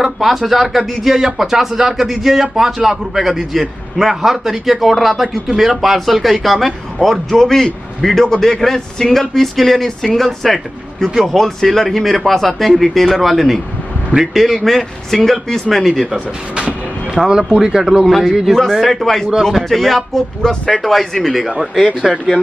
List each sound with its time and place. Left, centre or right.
0.0 s a man's voice: centre
7.3 s a man's voice: centre
16.5 s vehicle: right
17.3 s speech: centre
18.0 s a man's voice: centre